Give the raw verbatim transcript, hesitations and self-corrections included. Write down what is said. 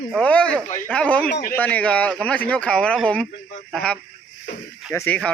โอ้ครับผม ตอนนี้ก็กำลังสิยกเขาครับผมนะครับ เดี๋ยวสีเขา